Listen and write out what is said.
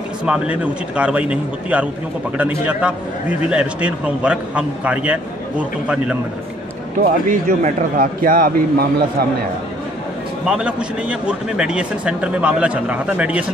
इस मामले में उचित कार्रवाई नहीं होती, आरोपियों को पकड़ा नहीं जाता, we will abstain from work, हम कार्य कोर्टों का निलंबन रखें। तो अभी जो मैटर था, क्या अभी मामला सामने आया? मामला कुछ नहीं है, कोर्ट में मेडिएशन सेंटर में मामला चल रहा था। मेडिएशन।